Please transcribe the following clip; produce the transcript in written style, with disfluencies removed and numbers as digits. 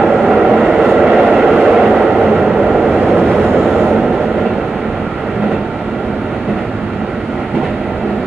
(no speech)